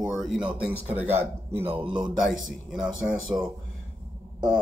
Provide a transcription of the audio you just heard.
Or, you know, things could have got, you know, a little dicey. You know what I'm saying? So,